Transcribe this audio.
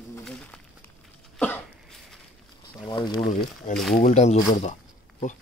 సమాధి చూడు, and Google time చూపెడతా.